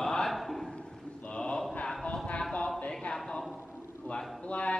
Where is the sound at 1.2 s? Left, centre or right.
Left.